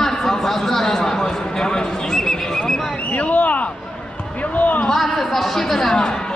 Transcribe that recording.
Белов! Белов! 20 засчитано.